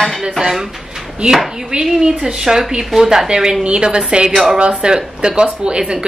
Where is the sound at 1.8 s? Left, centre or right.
Right.